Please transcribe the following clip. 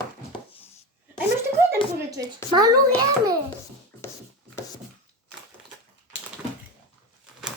Ej, masz tylko jeden pożyczyć. Malujemy.